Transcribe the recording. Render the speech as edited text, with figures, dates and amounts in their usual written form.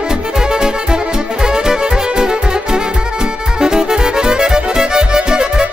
(no speech)